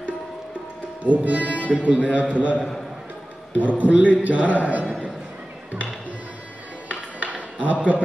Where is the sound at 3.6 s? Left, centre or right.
Right.